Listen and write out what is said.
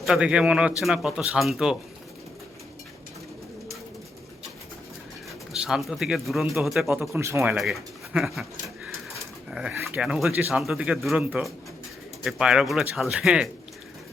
দেখে মনে হচ্ছে না কত শান্ত। শান্ত থেকে দুরন্ত হতে কতক্ষণ সময় লাগে? কেন বলছি শান্ত থেকে দুরন্ত? এই পায়রাগুলো ছাড়লে।